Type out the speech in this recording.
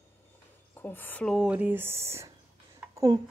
Com flores, com